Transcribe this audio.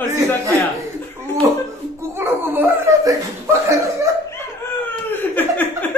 और सीधा खाया। वो कुकड़ों को मार रहा था, पकड़ लिया।